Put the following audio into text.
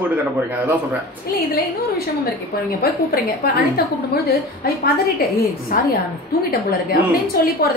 வீடு கட்ட போறீங்க, அதான் சொல்றேன். இல்ல, இதுல இன்னொரு விஷயமும் இருக்கு. இப்போ நீங்க போய் கூப்பிடுறீங்க, இப்ப அனிதா கூப்பிடும்பொழுது ஐ பதறிட்டேன், ஏய் சாரியா தூங்கிட்டேன் போல இருக்கு அப்படின்னு சொல்லி போறது.